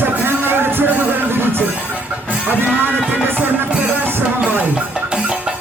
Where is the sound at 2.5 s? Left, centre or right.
Right.